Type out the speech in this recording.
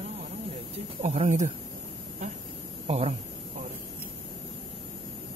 Orang ya, cuy. Oh, orang itu. Hah? Oh, orang. Orang.